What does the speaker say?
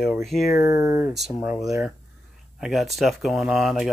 Over here, somewhere over there. I got stuff going on. I got